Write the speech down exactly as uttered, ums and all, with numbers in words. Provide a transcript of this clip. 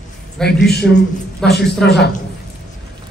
Najbliższym naszych strażaków.